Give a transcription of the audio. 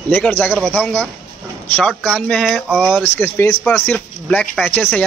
लेकर जाकर बताऊंगा। शॉर्ट कान में है और इसके फेस पर सिर्फ ब्लैक पैचेस है।